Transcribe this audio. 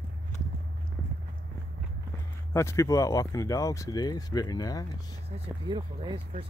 Lots of people out walking the dogs today. It's very nice. Such a beautiful day. It's the first